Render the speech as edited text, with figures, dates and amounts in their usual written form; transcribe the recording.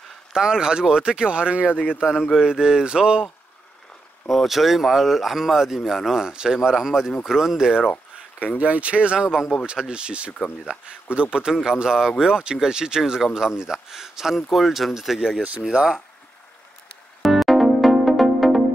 땅을 가지고 어떻게 활용해야 되겠다는 거에 대해서 저희 말 한마디면 그런 대로 굉장히 최상의 방법을 찾을 수 있을 겁니다. 구독 버튼 감사하고요. 지금까지 시청해주셔서 감사합니다. 산골 전원주택 이야기였습니다.